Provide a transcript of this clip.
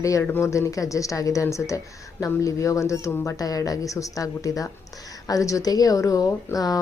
2-3 ದಿನಕ್ಕೆ ಅಡ್ಜಸ್ಟ್ ಆಗಿದೆ ಅನಿಸುತ್ತೆ. ನಮ್ಮ ಲಿವಿಯೋಗಂತೂ ತುಂಬ ಟಯರ್ಡಾಗಿ ಸುಸ್ತಾಗ್ಬಿಟ್ಟಿದ್ದ. ಅದ್ರ ಜೊತೆಗೆ ಅವರು.